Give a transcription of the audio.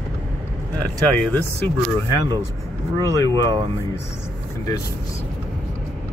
I gotta tell you, this Subaru handles really well in these conditions.